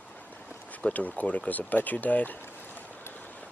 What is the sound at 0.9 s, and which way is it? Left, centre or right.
Speech, left.